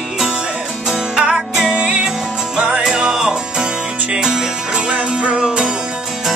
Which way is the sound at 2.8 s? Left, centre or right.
Centre.